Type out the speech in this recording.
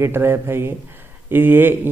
Trap है ये।